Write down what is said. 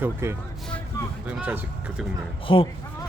오케이. 이게 경찰 교대 근무예요. 헉.